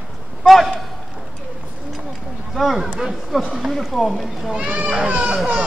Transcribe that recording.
March! So, we're going to discuss the uniform that each soldier is wearing first.